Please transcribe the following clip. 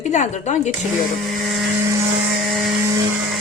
Blender'dan geçiriyorum.